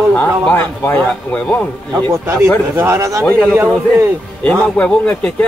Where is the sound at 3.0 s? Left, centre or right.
Right.